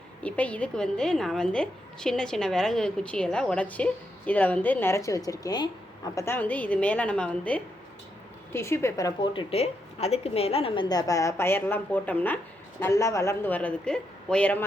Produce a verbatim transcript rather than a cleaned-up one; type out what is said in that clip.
இப்போ இதுக்கு வந்து நான் வந்து சின்ன சின்ன விறகு குச்சிகளை உடச்சி இதில் வந்து நிறச்சி வச்சுருக்கேன். அப்போ தான் வந்து இது மேலே நம்ம வந்து டிஷ்யூ பேப்பரை போட்டுட்டு அதுக்கு மேலே நம்ம இந்த ப பயரெல்லாம் போட்டோம்னா நல்லா வளர்ந்து வர்றதுக்கு உயரமாக.